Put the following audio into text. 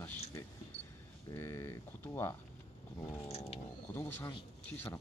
して、ことはこの子供さん、小さな。